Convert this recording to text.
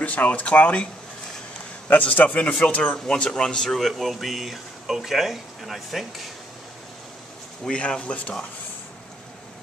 Notice how it's cloudy. That's the stuff in the filter. Once it runs through, it will be okay. And I think we have liftoff.